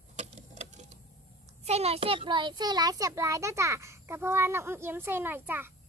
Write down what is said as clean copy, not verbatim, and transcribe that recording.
ใส่หน่อยแซ่บหน่อย ใส่หลายแซ่บหลายเด้อจ้า ก็เพราะว่าน้องอุ๋มอิ๋มใส่หน่อยจ้า